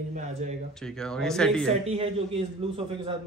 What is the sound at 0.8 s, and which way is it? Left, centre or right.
Speech, centre.